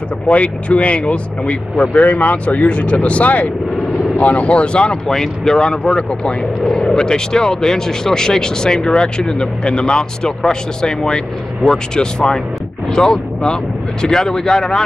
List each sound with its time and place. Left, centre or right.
0.3 s speech: left